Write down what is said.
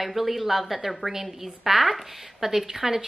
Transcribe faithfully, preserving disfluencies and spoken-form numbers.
I really love that they're bringing these back, but they've kind of